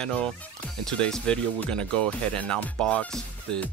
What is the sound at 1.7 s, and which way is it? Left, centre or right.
Speech, left.